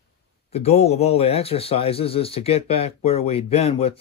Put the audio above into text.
The goal of all the exercises is to get back where we'd been with